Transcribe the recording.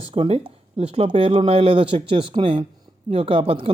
చేసుకోండి. లిస్ట్లో పేర్లు ఉన్నాయో లేదో చెక్ చేసుకుని ఈ యొక్క పథకం.